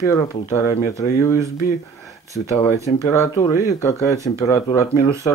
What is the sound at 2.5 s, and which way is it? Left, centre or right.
Speech, centre.